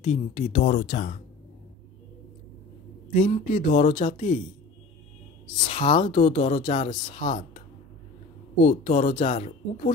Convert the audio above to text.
তিনটি দরজা। তিনটি দরজাতেই ছাদ ও দরজার ছাদ ও দরজার উপর।